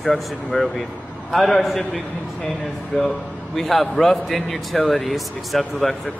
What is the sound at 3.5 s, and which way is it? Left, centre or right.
A man's voice, centre.